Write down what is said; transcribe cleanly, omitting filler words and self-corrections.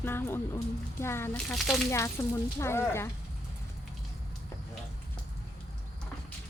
น้ำอุ่นๆ ยานะคะ ต้มยาสมุนไพรจ้ะ